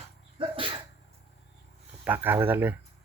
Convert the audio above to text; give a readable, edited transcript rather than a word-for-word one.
ကပာ်ကၤဝဲဒၣ်လၢ